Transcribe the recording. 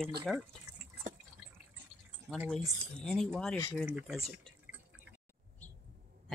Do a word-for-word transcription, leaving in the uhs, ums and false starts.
In the dirt. Don't want to waste any water here in the desert.